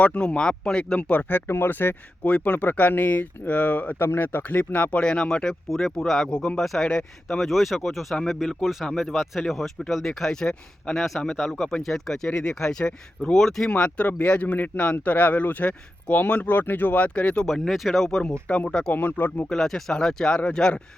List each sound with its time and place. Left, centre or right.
0.0 s speech: left
1.5 s speech: left
2.2 s speech: left
3.9 s speech: left
4.2 s speech: left
4.5 s speech: left
4.9 s speech: centre
6.2 s speech: centre
7.4 s speech: centre
13.7 s speech: left
17.4 s speech: centre
18.2 s speech: centre
18.9 s speech: left
19.5 s speech: centre